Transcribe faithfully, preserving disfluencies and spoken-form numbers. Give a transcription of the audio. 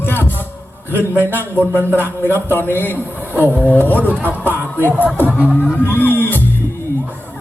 แก้วครับ ขึ้นไปนั่งบนบัลลังก์เลยครับตอนนี้ โอ้โห ดูทำปากเลย